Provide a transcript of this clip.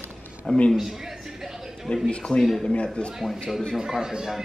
I mean, they can just clean it, I mean, at this point, so there's no carpet down.